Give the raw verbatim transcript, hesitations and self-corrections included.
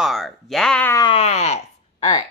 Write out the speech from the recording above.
Yes. All right.